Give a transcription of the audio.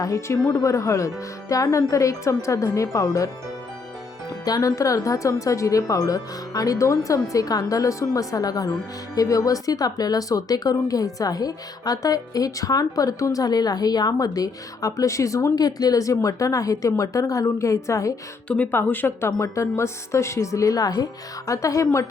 आहे चिमूटभर हळद, त्यानंतर 1 चमचा धने पावडर, त्यानंतर अर्धा चमचा जिरे पावडर आणि 2 चमचे कांदा लसूण मसाला घालून हे व्यवस्थित आपल्याला सोते करून घ्यायचं आहे. आता हे छान परतून झालेलं आहे. यामध्ये आपलं शिजवून घेतलेलं जे मटण आहे ते मटण घालून घ्यायचं आहे. तुम्ही पाहू शकता मटण मस्त शिजलेलं आहे. आता हे मटण